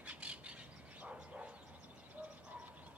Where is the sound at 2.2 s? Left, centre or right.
Right.